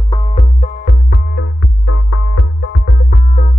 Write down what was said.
(no speech)